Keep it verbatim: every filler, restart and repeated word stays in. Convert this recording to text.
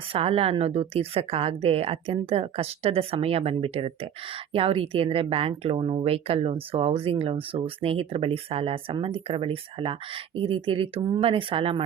ಸಾಲ ಅನ್ನೋದು ತೀರ್ಸೋಕ್ಕಾಗದೆ ಅತ್ಯಂತ ಕಷ್ಟದ ಸಮಯ ಬಂದುಬಿಟ್ಟಿರುತ್ತೆ. ಯಾವ ರೀತಿ ಅಂದರೆ bank loan, vehicle loans, housing loans, ಸ್ನೇಹಿತರ ಬಳಿ ಸಾಲ, ಸಂಬಂಧಿಕರ ಬಳಿ ಸಾಲ, ಈ ರೀತಿಯಲ್ಲಿ ತುಂಬಾ ಸಾಲ.